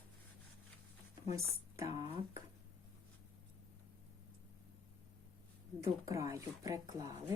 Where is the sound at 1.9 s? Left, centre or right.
Centre.